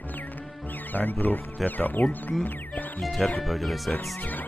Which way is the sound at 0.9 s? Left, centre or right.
Left.